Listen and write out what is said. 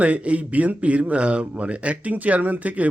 এই বিএনপির মানে অ্যাক্টিং চেয়ারম্যান থেকে।